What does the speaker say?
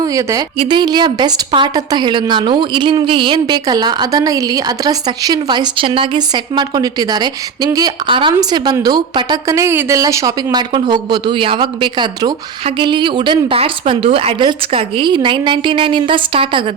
ಇದೆ. ಇದೇ ಇಲ್ಲಿಯ ಬೆಸ್ಟ್ ಪಾರ್ಟ್ ಅಂತ ಹೇಳೋದು ನಾನು. ಇಲ್ಲಿ ನಿಮ್ಗೆ ಏನ್ ಬೇಕಲ್ಲ, ಅದನ್ನ ಇಲ್ಲಿ ಅದರ ಸೆಕ್ಷನ್ ವೈಸ್ ಚೆನ್ನಾಗಿ ಸೆಟ್ ಮಾಡ್ಕೊಂಡಿಟ್ಟಿದ್ದಾರೆ. ನಿಮ್ಗೆ ಆರಾಮ್ಸೆ ಬಂದು ಪಟಕ್ಕನೆ ಇದೆಲ್ಲ ಶಾಪಿಂಗ್ ಮಾಡ್ಕೊಂಡು ಹೋಗ್ಬೋದು ಯಾವಾಗ ಬೇಕಾದ್ರೂ. ಹಾಗೆ ಇಲ್ಲಿ ವುಡನ್ ಬ್ಯಾಟ್ಸ್ ಬಂದು ಅಡಲ್ಟ್ಸ್ಗಾಗಿ 999 ಇಂದ ಸ್ಟಾರ್ಟ್ ಆಗುತ್ತೆ.